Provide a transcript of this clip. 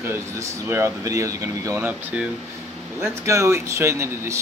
Because this is where all the videos are going to be going up to. But let's go straight into the